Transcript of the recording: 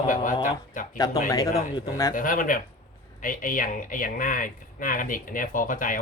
แบบว่าจับ จับตรงไหนก็ต้องอยู่ตรงนั้น แต่ถ้ามันแบบ ไออย่างหน้ากระดิกอันเนี้ยพอเข้าใจ